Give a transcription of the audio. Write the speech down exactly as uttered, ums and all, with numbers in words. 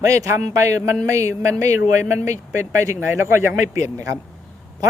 ไม่ทำไปมันไม่มันไม่รวยมันไม่เป็นไปถึงไหน แล้วก็ยังไม่เปลี่ยนนะครับ เพราะ